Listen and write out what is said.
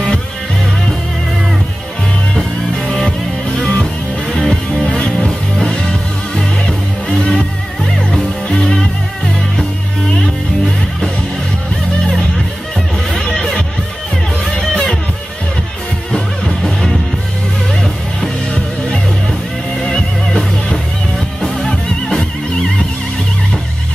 (no speech)